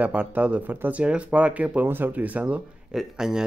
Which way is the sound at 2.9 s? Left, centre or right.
Centre.